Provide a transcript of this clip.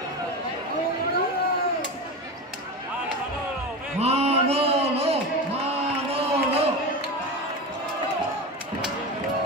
Manolo, Manolo.